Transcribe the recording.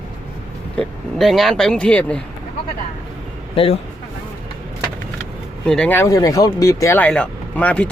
ได้งานไปกรุงเทพนี่ แล้วเขาก็ด่า ไหนดู นี่ได้งานกรุงเทพเนี่ยเขาบีบแตรไล่แล้ว มาพิ